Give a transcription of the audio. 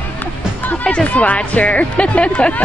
I just watch her.